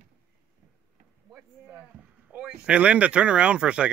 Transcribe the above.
Hey, Linda, turn around for a second.